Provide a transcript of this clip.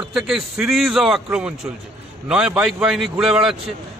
থেকে series of আক্রমণ চলছে। নয় বাইক বাহিনী ঘুরে বেড়াচ্ছে।